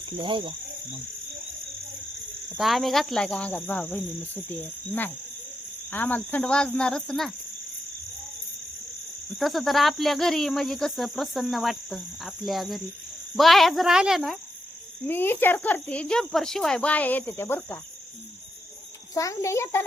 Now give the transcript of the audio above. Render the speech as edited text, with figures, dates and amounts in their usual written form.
आहे का? मग. आता आम्ही घातलाय का अंगात भाऊ बहिणीने सुटेर? नाही, आम्हाला थंड वाजणारच ना. तसं तर आपल्या घरी म्हणजे कसं प्रसन्न वाटतं आपल्या घरी. बाया जर आल्या ना, मी विचार करते जम्पर शिवाय बाया येते त्या बरं का, चांगल्या येताना.